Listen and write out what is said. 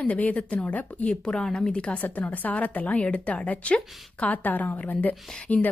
இந்த வேதத்தினோட புராணம் இதிகாசத்தினோட சாரத்தெல்லாம் எடுத்து அடைச்சு காத்தாராம் அவர் வந்து. இந்த.